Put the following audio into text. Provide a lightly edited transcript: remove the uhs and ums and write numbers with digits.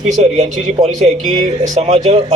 Sir यांची जी policy आहे की समाज.